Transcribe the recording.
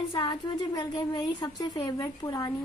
आज मुझे मिल गई मेरी सबसे फेवरेट पुरानी।